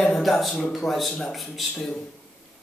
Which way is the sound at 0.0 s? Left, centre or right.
Centre.